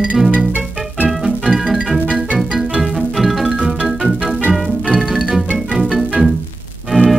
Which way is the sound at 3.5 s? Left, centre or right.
Centre.